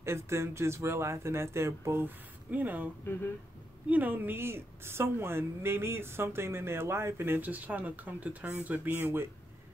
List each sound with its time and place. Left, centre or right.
0.0 s speech: right
2.5 s a woman's voice: right
3.9 s a woman's voice: right